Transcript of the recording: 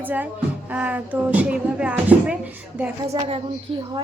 যায়, তো সেইভাবে আসবে। দেখা যাক এখন কি হয়।